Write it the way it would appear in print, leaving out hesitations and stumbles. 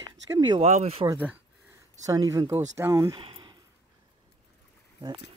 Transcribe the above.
It's going to be a while before the sun even goes down. But